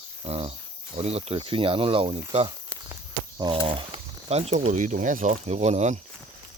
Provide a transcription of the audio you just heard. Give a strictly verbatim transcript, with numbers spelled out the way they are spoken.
어, 어린 것들 균이 안 올라오니까 어, 딴 쪽으로 이동해서 요거는.